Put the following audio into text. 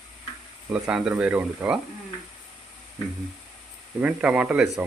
మళ్ళీ సాయంత్రం వేరే వండుతావా? ఇవేంటి టమాటాలు వేస్తావా?